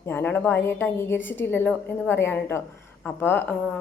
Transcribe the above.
ഞാനവളെ ഭാര്യയായിട്ട് അംഗീകരിച്ചിട്ടില്ലല്ലോ എന്ന് പറയാണ് കേട്ടോ. അപ്പോൾ.